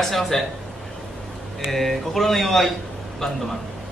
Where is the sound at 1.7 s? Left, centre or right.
Centre.